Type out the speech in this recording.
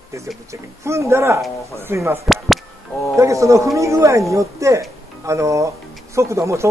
ですよ、ぶっちゃけ。踏んだら進みますから。だけどその踏み具合によって速度も調